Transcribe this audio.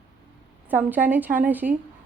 चमच्याने छान अशी.